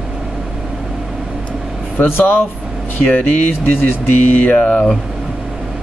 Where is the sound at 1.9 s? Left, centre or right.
Left.